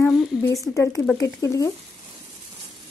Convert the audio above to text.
हम 20 लीटर की बकेट के लिए।